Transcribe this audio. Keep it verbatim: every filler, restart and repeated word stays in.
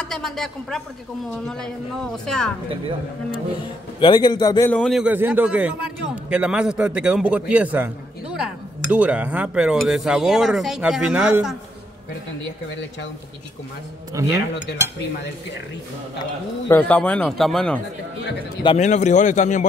Te mandé a comprar porque como no la, no, o sea, Se te olvidó. Se me olvidó. Ya que tal vez lo único que siento que, que la masa está, te quedó un poco tiesa. Dura. Dura, ajá, pero de sabor al final. Masa. Pero tendrías que haberle echado un poquitico más. Uh-huh. Y eran los de la prima del qué rico. Pero está bueno, está bueno. También los frijoles están bien buenos.